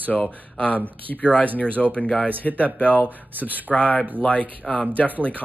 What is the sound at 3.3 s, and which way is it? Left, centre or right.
Speech, right.